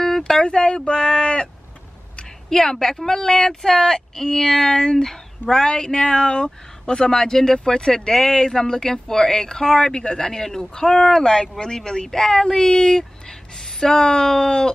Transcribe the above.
Thursday, but yeah, I'm back from Atlanta, and right now what's on my agenda for today is I'm looking for a car because I need a new car, like really, really badly. So